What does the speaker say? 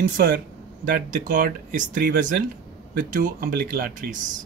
Infer that the cord is three-vesseled with two umbilical arteries.